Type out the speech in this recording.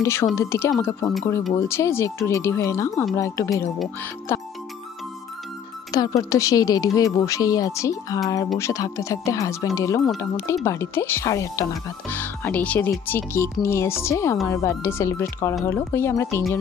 সন্ধ্যের দিকে আমাকে ফোন করে বলছে যে একটু রেডি হয়ে নাও, আমরা একটু বেরোবো। তারপর তো সেই রেডি হয়ে বসেই আছি। আর বসে থাকতে থাকতে হাজব্যান্ড এলো মোটামুটি বাড়িতে 8:30 নাগাদ। আর এসে দেখছি কেক নিয়ে এসছে, আমার বার্থডে সেলিব্রেট করা হলো। ওই আমরা তিনজন।